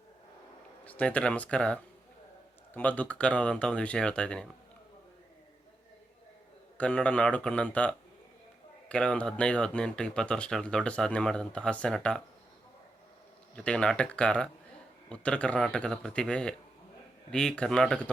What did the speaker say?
ಸ್ನೇಹಿತರೆ ನಮಸ್ಕಾರ. ತುಂಬ ದುಃಖಕರವಾದಂಥ ಒಂದು ವಿಷಯ ಹೇಳ್ತಾ ಇದ್ದೀನಿ. ಕನ್ನಡ ನಾಡು ಕಂಡಂಥ ಕೆಲವೊಂದು 15, 18, 20 ವರ್ಷಗಳಲ್ಲಿ ದೊಡ್ಡ ಸಾಧನೆ ಮಾಡಿದಂಥ ಹಾಸ್ಯ ನಟ, ಜೊತೆಗೆ ನಾಟಕಕಾರ, ಉತ್ತರ ಕರ್ನಾಟಕದ ಪ್ರತಿಭೆ, ಇಡೀ ಕರ್ನಾಟಕ.